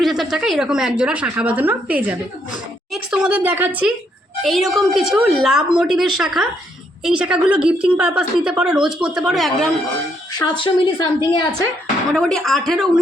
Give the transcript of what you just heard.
হাজার টাকা এরকম এক জোড়া শাখা বাঁধানো পেয়ে যাবে। নেক্সট তোমাদের দেখাচ্ছি এইরকম কিছু লাভ মোটিভের শাখা। এই শাখাগুলো গিফটিং পারপাস নিতে পারো, রোজ পরতে পারো। 1 গ্রাম 700 মিলি সামথিংয়ে আছে, মোটামুটি 18।